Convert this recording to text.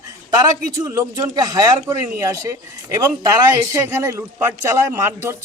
তারা কিছু লোকজনকে হায়ার করে নিয়ে আসে এবং তারা এসে এখানে লুটপাট চালায়, মারধর।